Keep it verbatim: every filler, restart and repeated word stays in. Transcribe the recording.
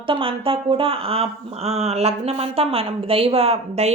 మొత్తం అంతా కూడా ఆ లగ్నం అంతా మనం దైవ దైవ.